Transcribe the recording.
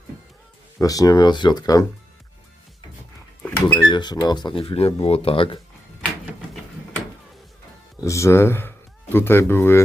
Zaczniemy od środka. Tutaj jeszcze na ostatnim filmie było tak, że tutaj były